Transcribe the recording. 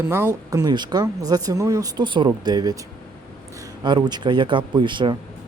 Пенал книжка за ціною 149. А ручка, яка пише.